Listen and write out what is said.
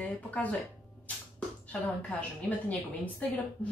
Pokazuje. Šta da vam kažem, imate njegov Instagram.